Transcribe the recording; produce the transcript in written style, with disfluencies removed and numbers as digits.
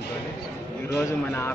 ఈరోజు మన.